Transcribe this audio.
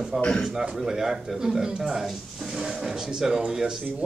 Father was not really active at that time. And she said, oh, yes, he